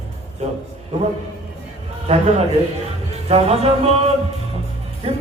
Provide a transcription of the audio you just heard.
자, 음악 잔잔하게. 자, 다시 한번.